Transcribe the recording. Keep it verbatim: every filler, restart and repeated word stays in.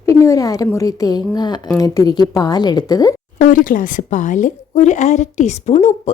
പിന്നെ ഒരു അരമുറി തേങ്ങ തിരുകി പാലെടുത്തത്, ഒരു ഗ്ലാസ് പാല്, ഒരു അര ടീസ്പൂൺ ഉപ്പ്.